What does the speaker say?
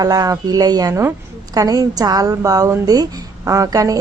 అలా ఫీల్ అయ్యాను. కానీ చాలా బాగుంది. కానీ.